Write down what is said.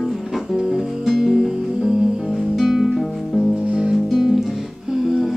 (no speech)